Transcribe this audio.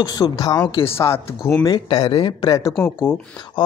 सुविधाओं के साथ घूमे टहरें पर्यटकों को।